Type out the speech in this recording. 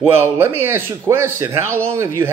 Well, let me ask you a question. How long have you